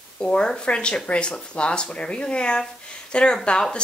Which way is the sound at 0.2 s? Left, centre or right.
Centre.